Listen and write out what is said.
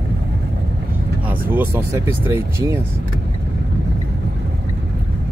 As ruas são sempre estreitinhas.